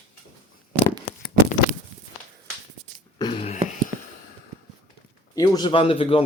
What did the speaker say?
I używany wygląda.